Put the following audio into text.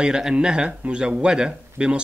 غير أنها مزودة.